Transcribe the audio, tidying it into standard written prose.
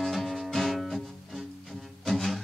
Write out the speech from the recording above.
(no speech)